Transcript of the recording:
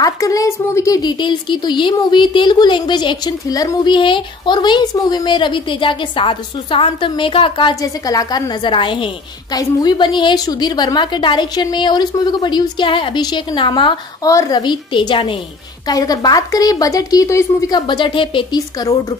बात कर लें इस मूवी के डिटेल्स की तो ये movie Telugu language action thriller movie है और वहीं इस मूवी में रवि तेजा के साथ सुशांत, मेघा आकाश जैसे कलाकार नजर आए हैं। गाइस मूवी बनी है सुधीर वर्मा के डायरेक्शन में और इस मूवी को प्रोड्यूस किया है अभिषेक नामा और रवि तेजा ने। गाइस अगर बात करें बजट की तो इस मूवी का बजट है 35 करोड़।